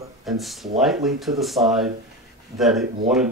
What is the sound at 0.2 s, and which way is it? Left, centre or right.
Speech, centre.